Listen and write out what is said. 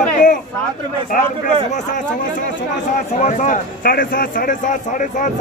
7 रुपये, 7 रुपया, 7.25, 7.25, 7.25, 7.25, 7.5, 7.5, 7.5।